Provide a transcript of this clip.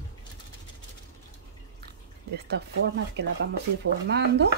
De esta forma es que la vamos a ir formando.